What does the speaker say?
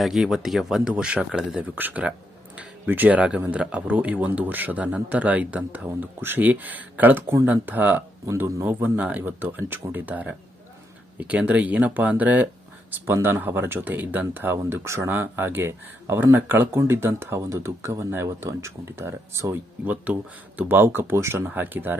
ಇವತ್ತಿಗೆ ಒಂದು ವರ್ಷ ಕಳೆದಿದೆ ವೀಕ್ಷಕರ. ವಿಜಯ ರಾಘವೇಂದ್ರ ಅವರು ಈ ಒಂದು ವರ್ಷದ ನಂತರ ಇದ್ದಂತಹ ಒಂದು ಖುಷಿ, ಕಳೆದುಕೊಂಡಂತಹ ಒಂದು ನೋವನ್ನು ಇವತ್ತು ಹಂಚಿಕೊಂಡಿದ್ದಾರೆ. ಏಕೆಂದರೆ ಏನಪ್ಪಾ ಅಂದರೆ, ಸ್ಪಂದನ ಅವರ ಜೊತೆ ಇದ್ದಂತಹ ಒಂದು ಕ್ಷಣ, ಹಾಗೆ ಅವರನ್ನ ಕಳ್ಕೊಂಡಿದ್ದಂತಹ ಒಂದು ದುಃಖವನ್ನ ಇವತ್ತು ಹಂಚಿಕೊಂಡಿದ್ದಾರೆ. ಸೊ ಇವತ್ತು ಒಂದು ಭಾವುಕ ಪೋಸ್ಟ್ ಅನ್ನು ಹಾಕಿದ್ದಾರೆ.